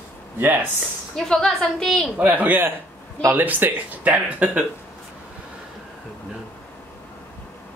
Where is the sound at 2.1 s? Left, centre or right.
Right.